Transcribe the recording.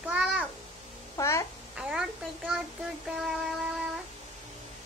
What? I want to go to the.